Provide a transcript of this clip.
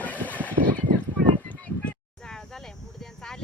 जाळ झालाय मुडद्यांचा.